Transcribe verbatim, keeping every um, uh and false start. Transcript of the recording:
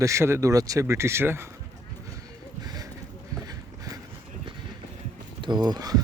সাথে দৌড়াচ্ছে ব্রিটিশরা। তো।